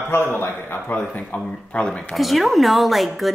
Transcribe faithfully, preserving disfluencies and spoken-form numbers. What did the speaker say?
I probably won't like it. I'll probably think, I'll probably make fun of it. Because you don't know like good.